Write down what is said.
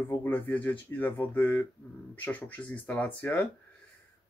W ogóle wiedzieć, ile wody przeszło przez instalację.